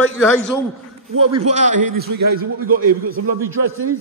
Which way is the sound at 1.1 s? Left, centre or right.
Right.